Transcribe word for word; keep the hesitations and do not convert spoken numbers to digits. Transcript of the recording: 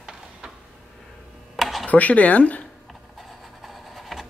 Push it in.